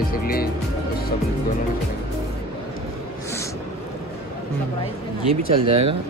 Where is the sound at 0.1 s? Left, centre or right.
Left.